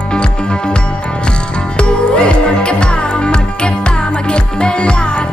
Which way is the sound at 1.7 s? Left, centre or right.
Left.